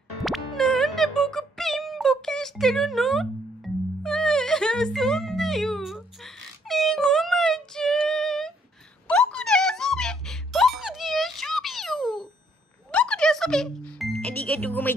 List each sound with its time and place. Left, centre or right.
0.2 s music: centre